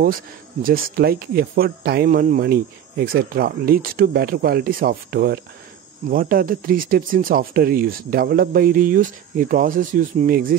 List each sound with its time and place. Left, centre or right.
0.0 s speech: right